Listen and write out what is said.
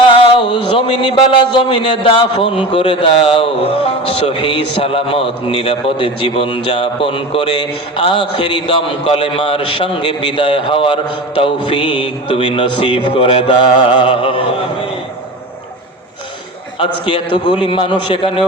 জমিনি বালা জমিনে দাফন করে দাও, সহি সালামত নিরাপদে জীবন যাপন করে আখেরি দম কলেমার সঙ্গে বিদায় হওয়ার তৌফিক তুমি নসিব করে দাও। আজকে এতগুলি মানুষ এখানে।